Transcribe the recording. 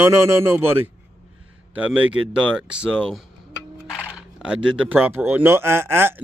No, no, no, no, buddy. That make it dark, so I did the proper order. No,